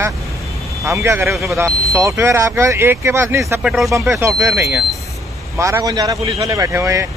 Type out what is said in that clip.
हम क्या करें उसे बता। सॉफ्टवेयर आपके पास एक के पास नहीं, सब पेट्रोल पंप पे सॉफ्टवेयर नहीं है। मारा कौन जा रहा है, पुलिस वाले बैठे हुए हैं।